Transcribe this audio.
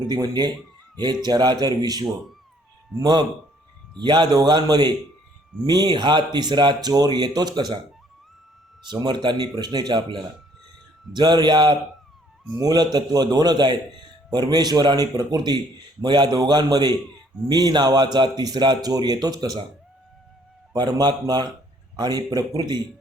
म्हणजे हे चराचर विश्व. मग या दोघांमध्ये मी हा तिसरा चोर येतोच कसा? समर्थांनी प्रश्न विचारला आपल्याला. जर या मूलतत्व दोनच आहेत, परमेश्वर आणि प्रकृती, मग या दोघांमध्ये मी नावाचा तिसरा चोर येतोच कसा? परमात्मा आणि प्रकृती.